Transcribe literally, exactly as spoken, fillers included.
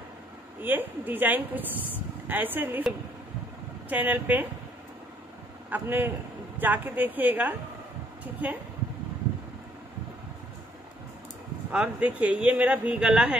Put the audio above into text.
ये डिजाइन कुछ ऐसे चैनल पे अपने जाके देखिएगा, ठीक है। और देखिए ये मेरा भी गला है।